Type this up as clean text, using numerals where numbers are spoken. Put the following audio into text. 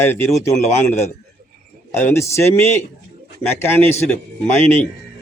2021 வாங்கினது. அது வந்து semi mechanised mining.